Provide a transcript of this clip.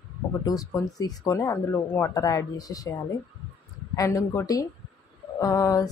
ఒక 2 స్పూన్స్ తీసుకొని అందులో వాటర్ యాడ్ చేసేసేయాలి. అండ్ ఇంకోటి.